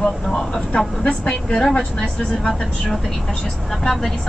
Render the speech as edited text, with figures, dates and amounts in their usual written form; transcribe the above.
Wolno w tą wyspę ingerować, ona jest rezerwatem przyrody i też jest naprawdę niesamowita.